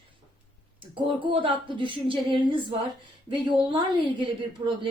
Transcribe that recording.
Korku odaklı düşünceleriniz var ve yollarla ilgili bir problem.